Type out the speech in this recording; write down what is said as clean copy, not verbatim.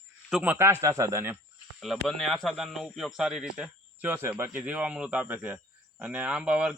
ટૂંકમાં કાસ્ટ આસાદાન એમ. એટલે બંને આસાદાનનો ઉપયોગ સારી રીતે થયો છે. બાકી જીવામૃત આપે છે અને આંબા વર્ગ.